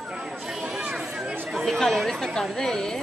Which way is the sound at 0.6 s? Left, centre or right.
Centre.